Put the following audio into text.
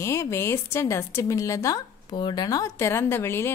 வேஸ்ட்டை டஸ்ட்பின்ல தான் போடணும், திறந்த வெளியில.